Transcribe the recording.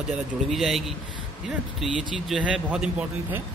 ज़्यादा जुड़ भी जाएगी, ठीक है ना। तो ये चीज़ जो है बहुत इंपॉर्टेंट है।